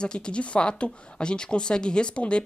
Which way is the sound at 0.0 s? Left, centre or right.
Centre.